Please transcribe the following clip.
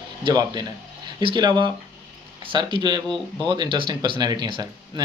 जवाब देना है। इसके अलावा सर की जो है वो बहुत इंटरेस्टिंग पर्सनैलिटी है सर।